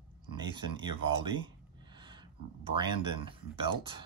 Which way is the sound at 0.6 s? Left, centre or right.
Centre.